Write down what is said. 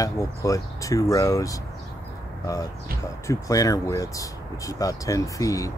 We'll put two rows, two planter widths, which is about 10 feet.